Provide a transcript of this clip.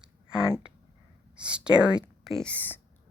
and stay with peace.